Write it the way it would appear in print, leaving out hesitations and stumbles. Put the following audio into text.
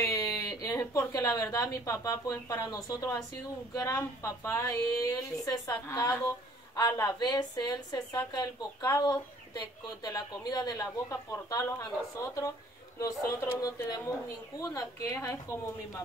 Es porque la verdad mi papá pues para nosotros ha sido un gran papá. Él se ha sacado a la vez, él se saca el bocado de la comida de la boca por darlos a nosotros. Nosotros no tenemos ninguna queja, es como mi mamá.